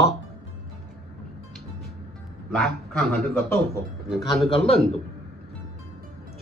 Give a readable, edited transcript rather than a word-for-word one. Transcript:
好，来看看这个豆腐，你看这个嫩度。